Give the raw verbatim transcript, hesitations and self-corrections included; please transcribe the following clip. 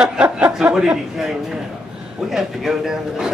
So what did he tell you now? We have to go down to the